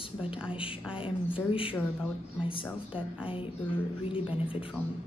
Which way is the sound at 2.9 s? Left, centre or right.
Centre.